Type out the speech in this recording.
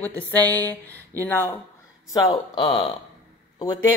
With the sand, you know. So, with that